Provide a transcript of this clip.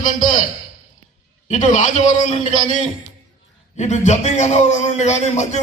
అంటే ఇటు రాజవరం నుండి కానీ, ఇటు జడ్డింగన్నవరం నుండి కానీ మధ్య.